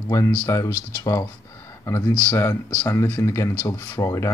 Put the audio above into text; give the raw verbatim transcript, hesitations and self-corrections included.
Wednesday was the twelfth, and I didn't say, say anything again until the Friday.